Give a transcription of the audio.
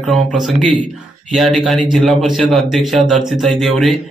कार्यक्रमाप्रसंगी या ठिकाणी जिल्हा परिषद अध्यक्षा धरतीताई देवरे.